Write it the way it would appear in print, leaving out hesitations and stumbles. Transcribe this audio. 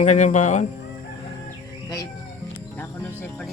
Ang kanyang baon. Kay nako no sa palit.